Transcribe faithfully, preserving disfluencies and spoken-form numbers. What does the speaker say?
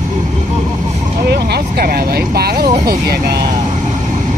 अब ये हंस कर रहा है भाई, पागल हो गया का।